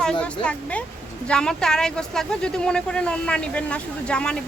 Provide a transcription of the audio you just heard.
6 গজ লাগবে, জামাতে 2.5 গজ লাগবে। যদি মনে করেন ওড়না নেবেন না, শুধু জামা নেবেন।